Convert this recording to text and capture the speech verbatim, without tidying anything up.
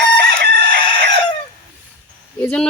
এজন্য।